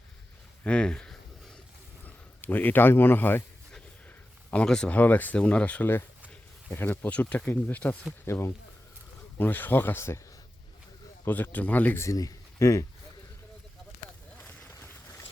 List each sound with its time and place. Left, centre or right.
0.6 s speech: centre
2.0 s speech: left
4.5 s speech: centre
8.2 s speech: left
9.4 s speech: left
11.3 s speech: left
12.1 s speech: left